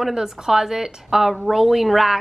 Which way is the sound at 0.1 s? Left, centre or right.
Centre.